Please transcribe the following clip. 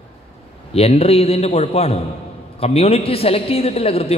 Enter ചെയ്തതിന്റെ കുഴപ്പമാണ്. Community select ചെയ്തിട്ടില്ല കൃത്യം.